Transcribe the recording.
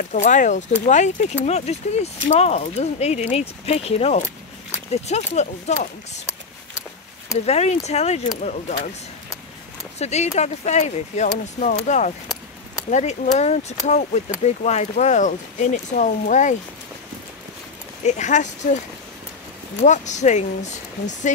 Go wild, because why are you picking him up? Just because he's small doesn't mean he needs picking up. They're tough little dogs. They're very intelligent little dogs. So do your dog a favour if you own a small dog. Let it learn to cope with the big wide world in its own way. It has to watch things and see.